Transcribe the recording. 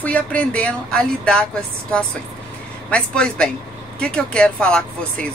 Fui aprendendo a lidar com essas situações. Mas, pois bem, o que que eu quero falar com vocês?